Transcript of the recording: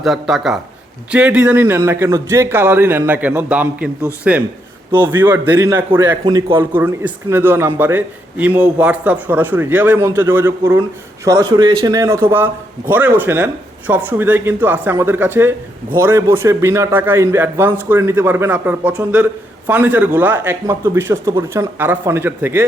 টাকা। যে ডিজাইনই নেন না কেন, যে কালারই নেন না কেন, দাম কিন্তু সেম। তো ভিউয়ার, দেরি না করে এখনই কল করুন স্ক্রিনে দেওয়া নাম্বারে। ইমো, হোয়াটসঅ্যাপ, সরাসরি যেভাবে মন চায় যোগাযোগ করুন। সরাসরি এসে নেন অথবা ঘরে বসে নেন, সব সুবিধাই কিন্তু আছে আমাদের কাছে। ঘরে বসে বিনা টাকায় অ্যাডভান্স করে নিতে পারবেন আপনার পছন্দের ফার্নিচারগুলো একমাত্র বিশ্বস্ত প্রতিষ্ঠান আরাফ ফার্নিচার থেকে।